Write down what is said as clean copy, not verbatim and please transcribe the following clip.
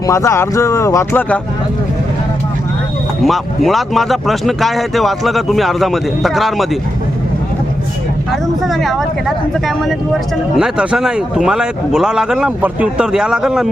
माझा अर्ज वाचला का? मुळात माझा प्रश्न काय आहे ते वाचलं का तुम्ही अर्जामध्ये, तक्रारमध्ये? अर्जानुसार आम्ही आवाज केला. तुमचं काय म्हणणं आहे वरिष्ठांना? नाही, तसं नाही. तुम्हाला एक बोलावं लागेल ना, प्रत्युत्तर द्यावं लागेल ना.